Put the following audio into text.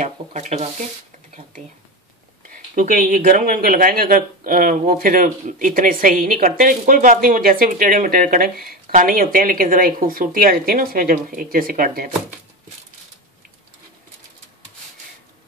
आपको कट लगा के दिखाती हैं, क्योंकि ये गरम गरम के लगाएंगे अगर वो फिर इतने सही नहीं करते, लेकिन कोई बात नहीं, वो जैसे भी टेढ़े में टेढ़े करें खाने ही होते हैं, लेकिन ज़रा एक खूबसूरती आ जाती है ना उसमें जब एक जैसे कट जाए तो।